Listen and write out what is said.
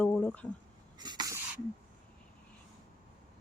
แล้วค่ะ